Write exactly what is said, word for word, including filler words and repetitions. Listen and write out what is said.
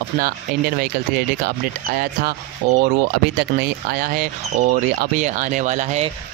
अपना Indian vehicle three D का update आया था और वो अभी तक नहीं आया है और अब ये आने वाला है।